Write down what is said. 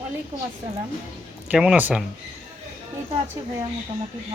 ওয়ালাইকুম আসসালাম। কেমন আছেন? এই তো আছি ভাইয়া, মোটামুটি।